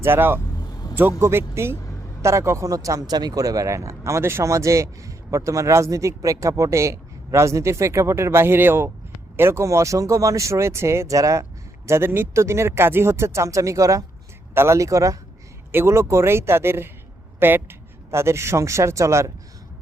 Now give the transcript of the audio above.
যারা যোগ্য ব্যক্তি তারা কখনো চামচামি করে বেড়ায় না। আমাদের সমাজে বর্তমান রাজনৈতিক প্রেক্ষাপটে, রাজনীতির প্রেক্ষাপটের বাহিরেও এরকম অসংখ্য মানুষ রয়েছে যাদের নিত্যদিনের কাজই হচ্ছে চামচামি করা, দালালি করা। এগুলো করেই তাদের পেট, তাদের সংসার চলার।